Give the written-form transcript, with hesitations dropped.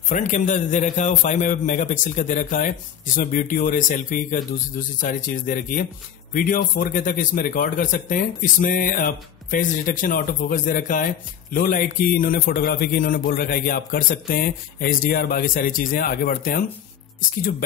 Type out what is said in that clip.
Front camera दे रखा है वो 5 मेगापिक्सल का दे रखा है, जिसमें ब्यूटी और सेल्फी का दूसरी दूसरी सारी चीज दे रखी है। वीडियो 4K तक इसमें रिकॉर्ड कर सकते हैं। इसमें face detection auto focus दे रखा है। लो लाइट की इन्होंने फोटोग्राफी की इन्होंने बोल रखा है कि आप कर सकते हैं। HDR बाकी सारी चीजें। आगे बढ़ते हैं हम। इसकी जो